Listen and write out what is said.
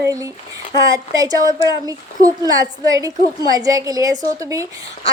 हां, त्याच्यावर पण आम्ही खूप नाचलो आणि खूप मजा केली आहे. सो तुम्ही.